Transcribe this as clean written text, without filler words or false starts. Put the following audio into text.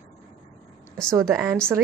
So the answer